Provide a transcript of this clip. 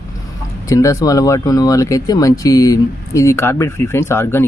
చిన్నరసం అలవాటు ఉన్న వాళ్ళకైతే మంచి ఇది carbide free friends, organic.